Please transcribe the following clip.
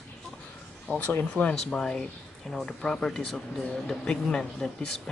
Also influenced by, you know, the properties of the pigment that this